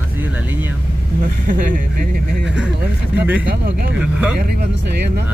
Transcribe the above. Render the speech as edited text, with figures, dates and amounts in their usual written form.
Así la línea. Media, media. Lo bueno es que está pintado acá, güey. Allá arriba no se veía nada.